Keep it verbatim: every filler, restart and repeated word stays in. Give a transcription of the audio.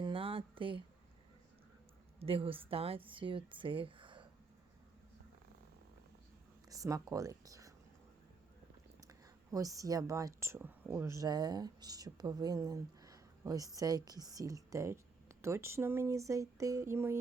Починати дегустацію цих смаколиків. Ось я бачу уже, що повинен ось цей кисіль точно мені зайти і мої.